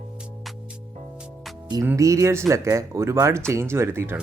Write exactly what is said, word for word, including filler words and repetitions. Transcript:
ഇൻറ്റീരിയേഴ്സിലൊക്കെ ഒരുപാട് ചേഞ്ച് വരുത്തിയിട്ടുണ്ട്.